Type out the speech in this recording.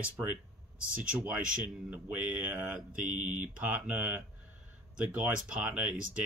Desperate situation where the guy's partner is dead.